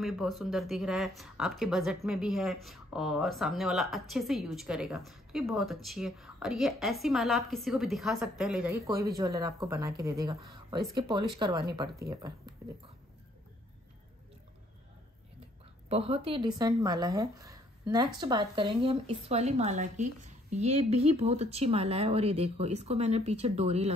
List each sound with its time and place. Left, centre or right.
0.0 s speech: centre
11.3 s speech: centre
15.9 s speech: centre